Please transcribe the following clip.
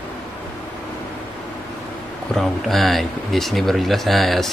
Kurang, nah di sini baru jelas. Nah, ya.